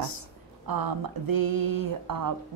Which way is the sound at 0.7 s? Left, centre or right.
Right.